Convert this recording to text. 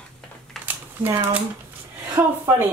Now, how funny.